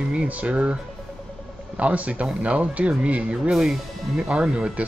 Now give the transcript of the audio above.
You mean, sir? You honestly don't know? Dear me, you really are new at this.